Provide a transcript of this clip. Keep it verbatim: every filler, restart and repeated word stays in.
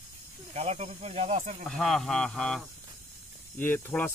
काला टोपी पर ज्यादा असर करता है। हाँ हाँ हाँ, ये थोड़ा।